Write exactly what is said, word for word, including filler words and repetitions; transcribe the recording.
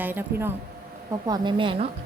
นะพี่น้องพ่อพ่อแม่แม่เนาะ